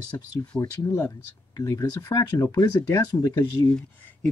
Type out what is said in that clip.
Substitute 14 elevenths. Leave it as a fraction. Don't put it as a decimal because if